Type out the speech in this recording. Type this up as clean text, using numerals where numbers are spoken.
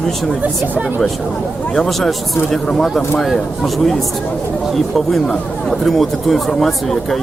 Включене 8 годин вечора. Я вважаю, що сьогодні громада має можливість і повинна отримувати ту інформацію, яка